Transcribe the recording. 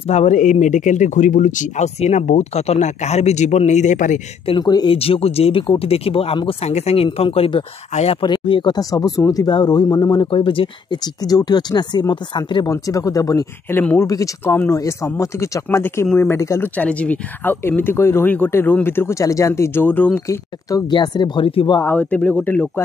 ଭାବରେ ଏଇ ମେଡ଼ିକାଲରେ ଘୁରି ବୁଲୁଛି, ଆଉ ସିଏ ନା ବହୁତ ଖତରନାକ, କାହାର ବି ଜୀବନ ନେଇଯାଇପାରେ। ତେଣୁକରି ଏଇ ଝିଅକୁ ଯିଏ ବି କେଉଁଠି ଦେଖିବ, ଆମକୁ ସାଙ୍ଗେ ସାଙ୍ଗେ ଇନଫର୍ମ କରିବ। ଆୟା ପରେ ଏ କଥା ସବୁ ଶୁଣୁଥିବେ ଆଉ ରୋହି ମନେ ମନେ କହିବେ ଯେ ଏ ଚିକି ଯେଉଁଠି ଅଛି ନା, ସେ ମୋତେ ଶାନ୍ତିରେ ବଞ୍ଚିବାକୁ ଦେବନି। ହେଲେ ମୁଁ ବି କିଛି କମ୍ ନୁହେଁ, ଏ ସମସ୍ତଙ୍କୁ ଚକମା ଦେଖି ମୁଁ ଏ ମେଡ଼ିକାଲରୁ ଚାଲିଯିବି। ଆଉ ଏମିତି କହି ରୋହି ଗୋଟେ ରୁମ୍ ଭିତରକୁ ଚାଲିଯାଆନ୍ତି, ଯେଉଁ ରୁମ୍ କି ତ ଗ୍ୟାସ୍ରେ ଭରିଥିବ। ଆଉ ଏତେବେଳେ ଗୋଟେ ଲୋକ।